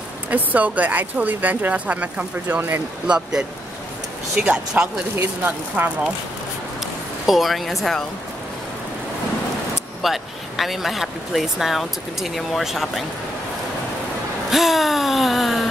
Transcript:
It's so good. I totally ventured outside my comfort zone and loved it. She got chocolate, hazelnut, and caramel. Boring as hell. But I'm in my happy place now to continue more shopping.